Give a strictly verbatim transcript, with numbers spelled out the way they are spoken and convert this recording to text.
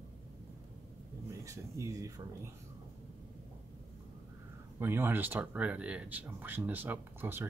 It makes it easy for me. Well, you don't have to start right at the edge. I'm pushing this up closer.